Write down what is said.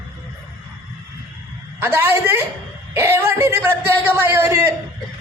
അതായത് A1-ന് പ്രത്യേകമായി ഒരു